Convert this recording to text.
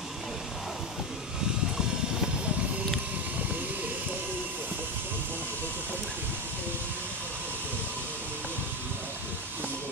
(no speech)